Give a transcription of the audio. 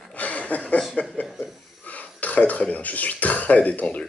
Très très bien, je suis très détendu.